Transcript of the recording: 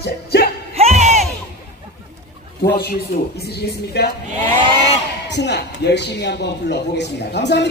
자, 헤이! 도와주실 수 있으시겠습니까? 예! 승아 열심히 한번 불러보겠습니다. 감사합니다.